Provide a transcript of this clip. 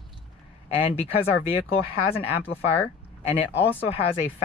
And because our vehicle has an amplifier and it also has a